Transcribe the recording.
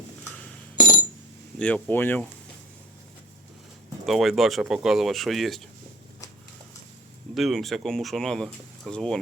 Я понял. Давай дальше показывать, що есть. Дивимося, кому що надо, дзвоним.